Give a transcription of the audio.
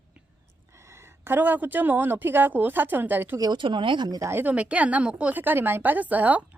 가로가 9.5, 높이가 9, 4,000원짜리 2개 5,000원에 갑니다. 얘도 몇 개 안 남았고 색깔이 많이 빠졌어요.